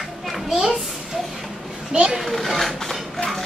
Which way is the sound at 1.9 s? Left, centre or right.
Centre.